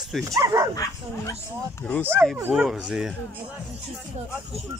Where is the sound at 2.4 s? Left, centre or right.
Right.